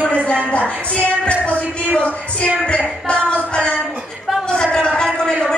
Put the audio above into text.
Landa. Siempre positivos, siempre vamos para adelante. Vamos a trabajar con el obrero.